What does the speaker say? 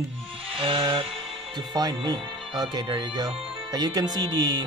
To find me. Okay, there you go. Like you can see the